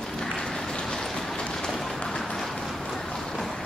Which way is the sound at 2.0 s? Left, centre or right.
Centre.